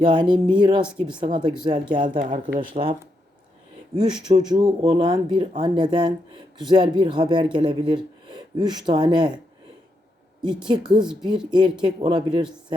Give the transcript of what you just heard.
Yani miras gibi sana da güzel geldi arkadaşlar. Üç çocuğu olan bir anneden güzel bir haber gelebilir. Üç tane, iki kız bir erkek olabilir.